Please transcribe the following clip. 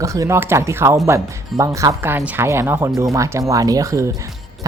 ก็คือนอกจากที่เขาแบบบังคับการใช้อะเนาะคนดูมาจังหวะนี้ก็คือ